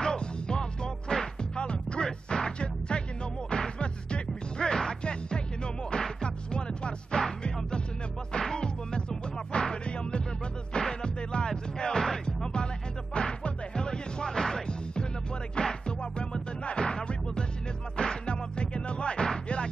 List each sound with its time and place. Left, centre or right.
0.0 s music: left